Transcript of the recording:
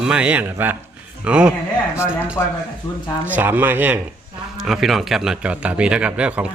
มาแห้งอะปะเอา เนี่ยเด้อบ่แหลมปล่อยไปกับ03เลย สามมาแห้งเอาพี่น้องแคปหน้าจอตามนี้นะครับเรื่องของ